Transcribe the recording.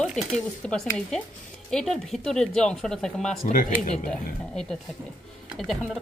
দেখে বুঝতে পারছেন, এই যে এটার ভিতরের যে অংশটা থাকে মাছটা, এই যেটা, হ্যাঁ এটা থাকে। এই দেখুন।